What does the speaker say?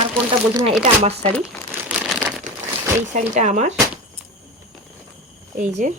আর কোনটা বলছি না, এটা আমার শাড়ি, এই শাড়িটা আমার, এই যে।